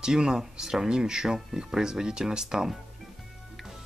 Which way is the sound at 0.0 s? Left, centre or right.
Centre.